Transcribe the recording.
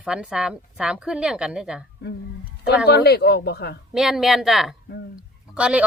ฝันสามคืนเรียงกันเด้อจ้ะ ก่อนเลขออกบ่ค่ะ แม่นแม่นจ้ะ ก็เลย